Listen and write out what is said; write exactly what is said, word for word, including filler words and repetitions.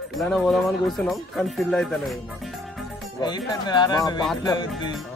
ఇలానే పోదామని కూర్చున్నాం కానీ ఫిల్ అవుతలేదు. మా పార్ట్నర్.